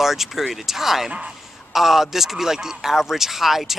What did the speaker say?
Large period of time. This could be like the average high